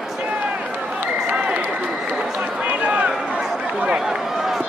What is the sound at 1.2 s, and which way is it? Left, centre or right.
Frog, right.